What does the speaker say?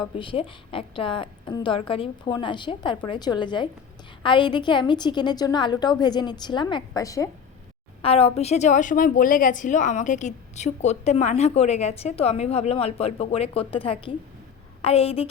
অফিসে একটা দরকারি ফোন আসে, তারপরে চলে যায়। আর এইদিকে আমি চিকেনের জন্য আলুটাও ভেজে নিচ্ছিলাম একপাশে। আর অফিসে যাওয়ার সময় বলে গেছিলো আমাকে কিচ্ছু করতে মানা করে গেছে, তো আমি ভাবলাম অল্প অল্প করে করতে থাকি। আর এইদিকে।